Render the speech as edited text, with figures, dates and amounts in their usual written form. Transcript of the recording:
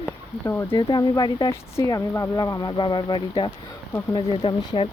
তো যেহেতু আমি বাড়িতে আসছি, আমি ভাবলাম আমার বাবার বাড়িটা কখনো যেহেতু আমি শেয়ার